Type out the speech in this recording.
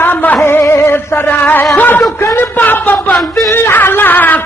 مهيسر. ڏکن باب بندي آلا.